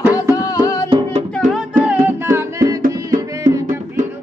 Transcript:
ہزار وکاندے نالے جیوے گبھرو۔